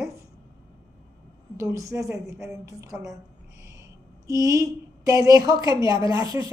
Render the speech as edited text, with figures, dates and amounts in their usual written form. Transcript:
Dulces de diferentes colores. Y te dejo que me abraces.